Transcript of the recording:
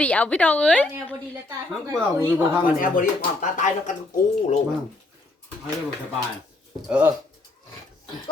เดี๋ยวพี่น้องเอ้ย แนวบดีและตาย มันก็บ่บ่พัง วันนี้บริความตาตายน้ำกันกูโลก เอาเรื่องสบาย เออ